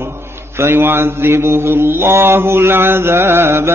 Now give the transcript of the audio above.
فيعذبه الله العذاب.